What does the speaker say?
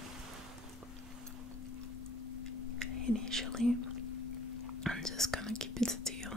Initially, I'm just gonna keep it still.